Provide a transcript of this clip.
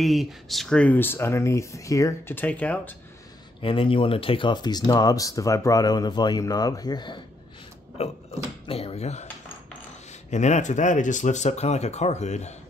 Screws underneath here to take out. And then you want to take off these knobs, the vibrato and the volume knob here. Oh, there we go. And then after that, it just lifts up kind of like a car hood.